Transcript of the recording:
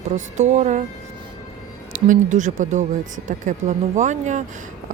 Просторе. Мені дуже подобається таке планування.